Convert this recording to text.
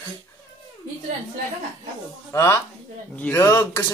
Ha? Log.